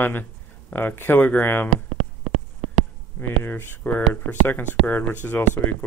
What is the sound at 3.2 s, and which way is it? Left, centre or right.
Speech, left.